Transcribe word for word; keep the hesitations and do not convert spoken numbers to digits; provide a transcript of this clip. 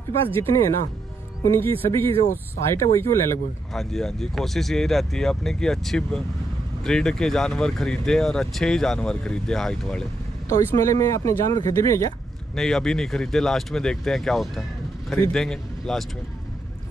आपके पास जितने हैं ना, उनकी सभी की जो हाइट है वो इक्वल है लगभग। हाँ जी हाँ जी, कोशिश यही रहती है अपने की अच्छी ब्रीड के जानवर खरीदे और अच्छे ही जानवर खरीदे हाइट वाले। तो इस मेले में आपने जानवर खरीदे भी हैं क्या? नहीं, अभी नहीं खरीदे, लास्ट में देखते हैं क्या होता है, खरीदेंगे लास्ट में।